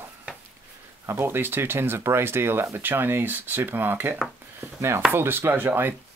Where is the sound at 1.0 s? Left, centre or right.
Right.